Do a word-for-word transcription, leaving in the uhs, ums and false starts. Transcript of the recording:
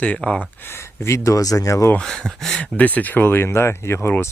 А відео зайняло десять хвилин, да, його розпис.